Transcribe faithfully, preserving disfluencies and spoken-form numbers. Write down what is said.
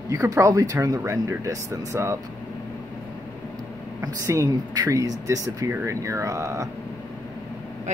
You could probably turn the render distance up. I'm seeing trees disappear in your, uh...